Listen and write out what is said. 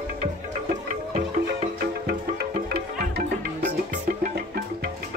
Use it.